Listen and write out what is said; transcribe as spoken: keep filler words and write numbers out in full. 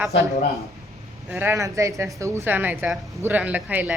आपण रानात. रानात जायचं असतं, ऊस आणायचा गुरांना खायला.